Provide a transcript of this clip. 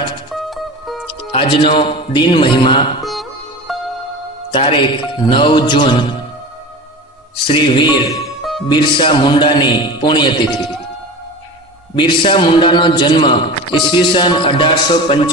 આજનો દિન મહિમા તારીખ 9 જૂન, શ્રી વીર બિરસા મુંડાની પુણ્યતિથિ. બિરસા મુંડાનો જન્મ ઈસવીસન 1895.